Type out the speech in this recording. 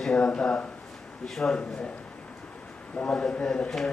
ನಿರ್ದೇಶಕರಂತ ವಿಶ್ವ ಇದ್ದಾರೆ. ನಮ್ಮ ಜೊತೆ ದಕ್ಷಿಣ.